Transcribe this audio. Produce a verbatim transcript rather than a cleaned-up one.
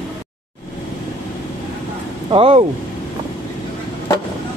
Oh.